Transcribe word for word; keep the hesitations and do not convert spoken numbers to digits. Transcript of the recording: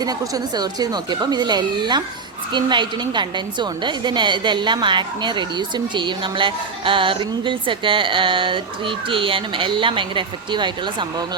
ഇതിനെക്കുറിച്ചൊന്ന് search ചെയ്ത് നോക്കിയപ്പം ഇതിലെല്ലാം സ്കിൻ വൈറ്റനിങ് കണ്ടൻസും ഉണ്ട്. ഇതിന് ഇതെല്ലാം ആക്നെ റെഡ്യൂസും ചെയ്യും. നമ്മളെ റിങ്കിൾസ് ഒക്കെ ട്രീറ്റ് ചെയ്യാനും എല്ലാം ഭയങ്കര എഫക്റ്റീവ് ആയിട്ടുള്ള സംഭവങ്ങളാണ്.